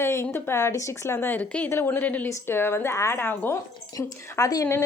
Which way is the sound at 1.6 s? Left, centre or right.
Left.